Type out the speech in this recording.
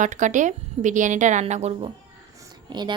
শর্টকাটে বিরিয়ানিটা রান্না করব। এই।